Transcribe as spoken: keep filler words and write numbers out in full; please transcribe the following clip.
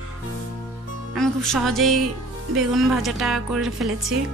আমি খুব সহজেই বেগুন ভাজাটা করে ফেলেছি।